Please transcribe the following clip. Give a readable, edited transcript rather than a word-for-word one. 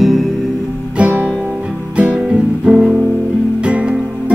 (no speech)